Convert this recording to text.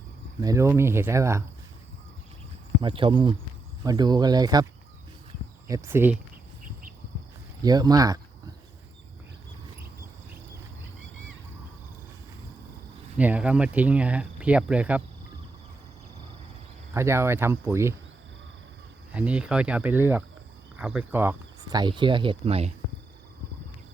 ไม่รู้มีเห็ดอะไรเปล่า มาชมมาดูกันเลยครับ FC เยอะมาก เนี่ยเขามาทิ้งนะฮะเพียบเลยครับ เขาจะเอาไปทำปุ๋ย อันนี้เขาจะเอาไปเลือก เอาไปกรอกใส่เชื้อเห็ดใหม่